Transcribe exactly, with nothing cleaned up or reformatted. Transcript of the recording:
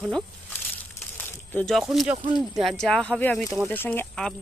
এখনও। তো যখন যখন যা হবে আমি তোমাদের সঙ্গে আপ।